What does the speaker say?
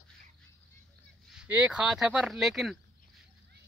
एक हाथ है पर लेकिन।